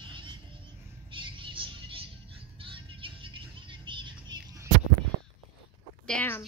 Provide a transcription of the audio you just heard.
Damn.